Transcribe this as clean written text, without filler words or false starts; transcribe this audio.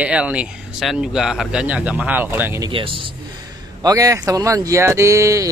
nih, sen juga harganya agak mahal kalau yang ini guys. Oke teman-teman, jadi